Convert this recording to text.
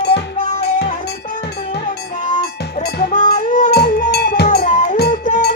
रंगाळे Hari Panduranga, Rakhumai Vallabh राईच्या.